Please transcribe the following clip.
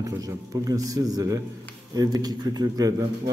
Hocam. Bugün sizlere evdeki kötülüklerden